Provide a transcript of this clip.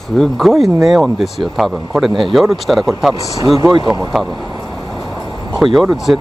すごいネオンですよ、多分。これね、夜来たらこれ多分すごいと思う、多分。これ夜絶